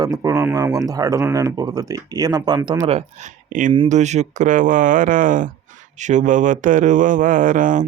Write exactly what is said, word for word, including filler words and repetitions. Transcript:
ಅಂದ್ಕೂಡ್ಲೆ ನನಗೊಂದು ಹಾಡು ನೆನಪು ಬರ್ತೈತಿ. ಏನಪ್ಪ ಅಂತಂದ್ರೆ, ಇಂದು ಶುಕ್ರವಾರ ಶುಭವ ತರುವ ವಾರ.